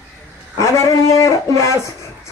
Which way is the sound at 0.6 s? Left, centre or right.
Left.